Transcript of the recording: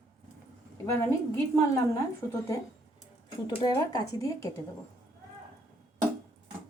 এবার আমি গিট মারলাম না সুতোতে, সুতোটা এবার কাঁচি দিয়ে কেটে দেবো।